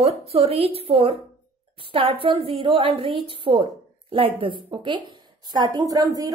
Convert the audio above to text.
So reach 4, start from 0 and reach 4 like this. Okay, starting from 0.